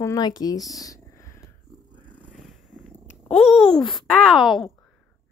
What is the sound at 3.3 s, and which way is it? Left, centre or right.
A child's voice, centre.